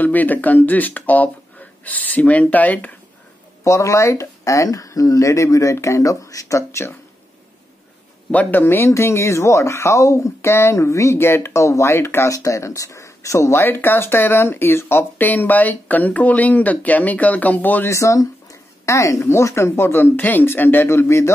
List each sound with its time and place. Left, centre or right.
0.0 s speech: left
3.6 s speech: left
8.3 s speech: left
12.4 s speech: left
17.8 s speech: left